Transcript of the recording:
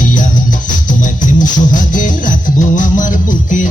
তোমায় প্রেম সোহাগে রাখবো আমার বুকে।